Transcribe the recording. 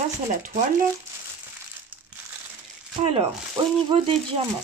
Grâce à la toile. Alors, au niveau des diamants.